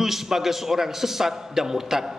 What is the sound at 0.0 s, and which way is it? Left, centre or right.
A man's voice, centre.